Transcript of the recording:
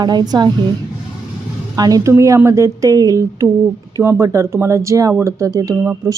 काढायचं आहे. आणि तुम्ही यामध्ये तेल, तूप किंवा बटर तुम्हाला जे आवडतं ते तुम्ही वापरू.